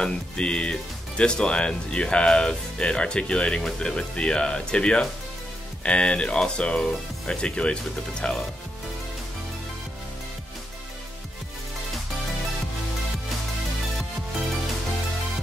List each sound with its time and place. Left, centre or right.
0.0 s speech: centre